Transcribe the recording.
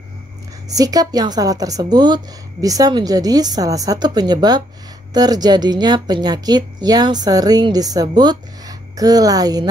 Sikap yang salah tersebut bisa menjadi salah satu penyebab terjadinya penyakit yang sering disebut kelainan.